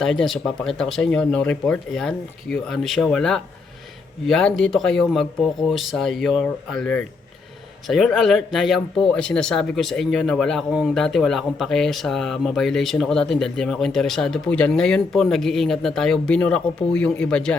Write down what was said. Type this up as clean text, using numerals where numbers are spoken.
Tayo dyan. So papakita ko sa inyo, no report. Ayan, Q, ano siya, wala. Yan, dito kayo mag-focus sa your alert. Sa your alert na yan po ay sinasabi ko sa inyo na wala akong pake sa ma-violation ako dati dahil di naman ako interesado po dyan. Ngayon po, nag-iingat na tayo. Binura ko po yung iba dyan.